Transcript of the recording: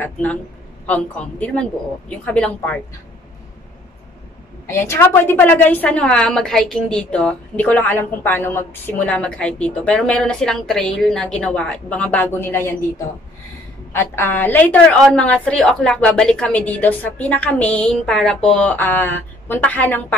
Ng Hong Kong. Di naman buo. Yung kabilang part. Ayan. Tsaka pwede pala guys, ano ha, mag-hiking dito. Hindi ko lang alam kung paano magsimula mag-hike dito. Pero meron na silang trail na ginawa. Mga bago nila yan dito. At later on, mga 3 o'clock, babalik kami dito sa pinaka-main para po puntahan ng